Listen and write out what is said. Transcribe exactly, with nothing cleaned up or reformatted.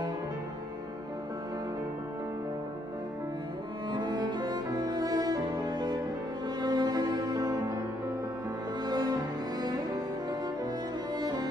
(no speech)